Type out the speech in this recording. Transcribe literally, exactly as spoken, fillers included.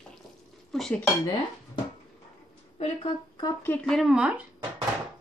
Bu şekilde. Böyle cupcake'lerim var.